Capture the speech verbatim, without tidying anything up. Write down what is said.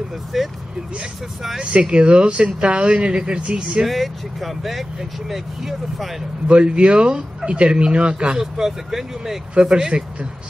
Se quedó sentado en el ejercicio, volvió y terminó acá. Fue perfecto.